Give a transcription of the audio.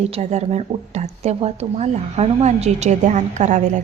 च्या दरम्यान उठतात तेव्हा तुम्हाला हनुमानजीचे ध्यान करावे लागेल.